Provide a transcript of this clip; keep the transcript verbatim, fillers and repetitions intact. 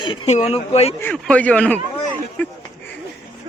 অনুপ কই? ওই যে অনুপ।